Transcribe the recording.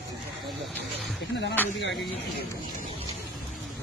এখানে দাঁড়ান, ওদিকে আগে গিয়ে কি বলবো?